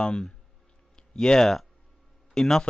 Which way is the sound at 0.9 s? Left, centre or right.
Centre.